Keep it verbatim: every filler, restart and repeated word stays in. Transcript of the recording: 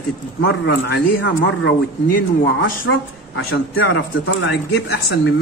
تتمرن عليها مرة واتنين وعشرة عشان تعرف تطلع الجيب أحسن من.